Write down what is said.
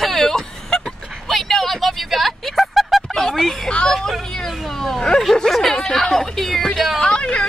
Wait, no, I love you guys. We out here though. Just out here though. Out here.